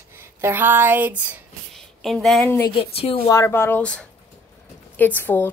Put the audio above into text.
their hides, and then they get 2 water bottles. It's full.